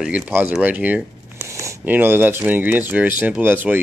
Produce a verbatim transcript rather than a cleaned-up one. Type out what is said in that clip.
You can pause it right here. You know, there's not too many ingredients. Very simple. That's why you